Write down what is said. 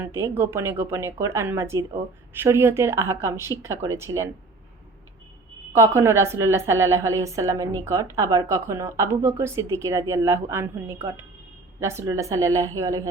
গোপনে গোপনে কোরআন মাজিদ ও শরীয়তের আহকাম শিক্ষা করেছিলেন। কখনো রাসূলুল্লাহ সাল্লাল্লাহু আলাইহি ওয়াসাল্লামের নিকট, আবার কখনো আবু বকর সিদ্দিকী রাদিয়াল্লাহু আনহুর নিকট। রাসূলুল্লাহ সাল্লাল্লাহু আলাইহি।